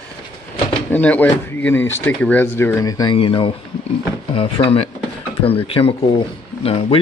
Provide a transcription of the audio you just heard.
And that way, if you get any sticky residue or anything, you know, from it, from your chemical, we